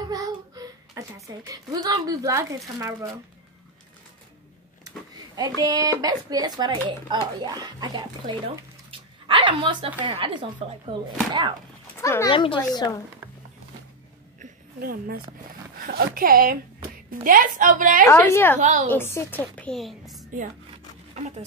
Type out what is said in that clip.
I try to say we're gonna be vlogging tomorrow. And then basically that's what I ate. Oh yeah, I got Play-Doh. I got more stuff in here. I just don't feel like pulling it out. Let me just show. I'm gonna mess. Okay, that's over there. It's just Oh yeah, clothes. And sitting pins. Yeah, I'm about to.